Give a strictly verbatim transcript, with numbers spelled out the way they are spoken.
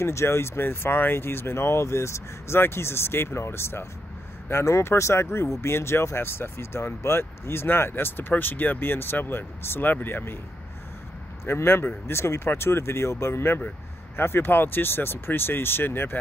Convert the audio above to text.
To jail, he's been fined, he's been all this. It's not like he's escaping all this stuff. Now, a normal person, I agree, will be in jail for half stuff he's done, but he's not. That's the perks you get of being a celebrity, I mean. And remember, this is gonna be part two of the video, but remember, half your politicians have some pretty shady shit in their past.